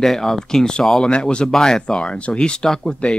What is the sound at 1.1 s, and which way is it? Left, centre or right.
Speech, centre.